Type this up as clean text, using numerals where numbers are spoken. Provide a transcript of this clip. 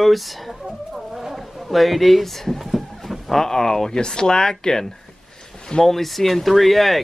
Ladies. Uh-oh, you're slacking. I'm only seeing 3 eggs.